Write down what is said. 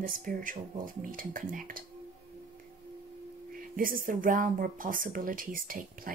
The spiritual world meet and connect. This is the realm where possibilities take place.